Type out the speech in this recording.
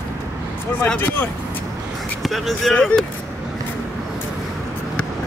What am I doing? 7-0.